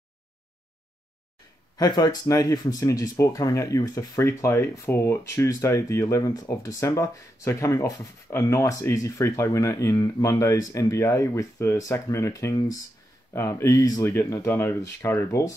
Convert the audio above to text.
Hey folks, Nate here from Synergy Sport coming at you with a free play for Tuesday the 11th of December. So coming off of a nice easy free play winner in Monday's NBA with the Sacramento Kings easily getting it done over the Chicago Bulls.